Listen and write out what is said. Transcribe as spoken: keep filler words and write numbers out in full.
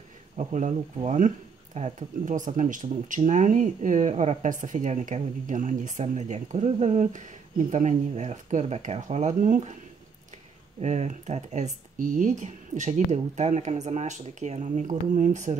Ahol a luk van, tehát rosszat nem is tudunk csinálni. Arra persze figyelni kell, hogy ugyanannyi szem legyen körülbelül, mint amennyivel körbe kell haladnunk. Tehát ezt így, és egy idő után, nekem ez a második ilyen amigurumim,.